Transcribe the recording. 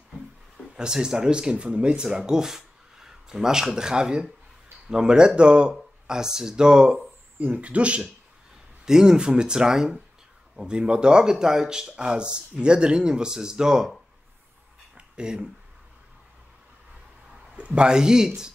דאס הייסט ארויסגיין פון די מיצר הגוף, פון די משכא דחביא, נאר מ'רעדט דא אז ס'איז דא אין קדושה די ענין פון מצרים, און ווי מ'האט דא אפגעטייטשט אז אין יעדער ענין וואס איז דא ביי א איד.